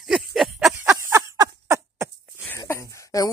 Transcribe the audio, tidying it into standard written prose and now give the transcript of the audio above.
And